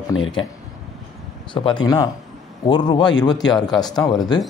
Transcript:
பண்ணியிருக்கேன். ஸோ பார்த்தீங்கன்னா 1 ரூபா 26 காசு தான் வருது.